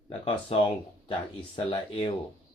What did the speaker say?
แล้วก็ซองจากอิสราเอล